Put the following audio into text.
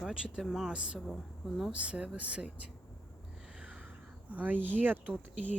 Бачите, масово воно все висить. Є тут і